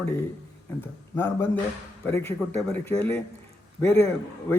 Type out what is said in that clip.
ನೋಡಿ ಅಂತ. ನಾನು ಬಂದೆ, ಪರೀಕ್ಷೆ ಕೊಟ್ಟೆ. ಪರೀಕ್ಷೆಯಲ್ಲಿ ಬೇರೆ.